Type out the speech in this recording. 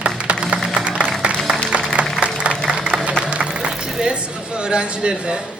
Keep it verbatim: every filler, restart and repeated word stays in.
on iki B sınıfı öğrencilerine.